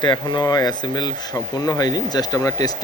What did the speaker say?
এখনও অ্যাসেম্বল সম্পূর্ণ হয়নি, জাস্ট আমরা টেস্টিং।